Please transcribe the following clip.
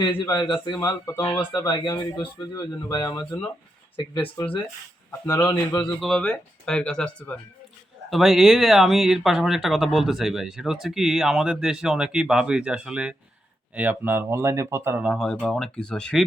পেয়েছি ভাইয়ের কাছ থেকে মাল। প্রথম অবস্থায় ভাইকে আমি রিকোয়েস্ট করেছি, ওই জন্য ভাই আমার জন্য স্যাক্রিফাইস করেছে। আপনারাও নির্ভরযোগ্যভাবে ভাইয়ের কাছে আসতে পারেন। তো ভাই আমি এর পাশাপাশি একটা কথা বলতে চাই ভাই, সেটা হচ্ছে কি, আমাদের দেশে অনেকেই ভাবে যে আসলে এই আপনার অনলাইনে প্রতারণা হয় বা অনেক কিছু হয়, সেই।